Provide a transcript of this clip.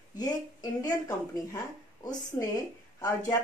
ये एक Indian company है, उसने।